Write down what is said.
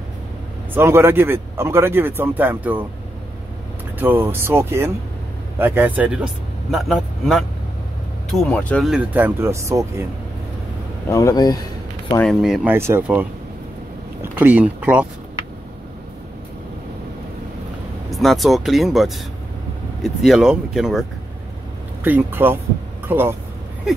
So I'm gonna give it some time to soak in. Like I said, it just not too much, a little time to just soak in. Now let me find myself a clean cloth. It's not so clean, but it's yellow, it can work. Clean cloth.